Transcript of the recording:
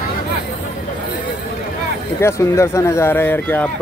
तो क्या सुंदर सा नज़ारा है यार, क्या।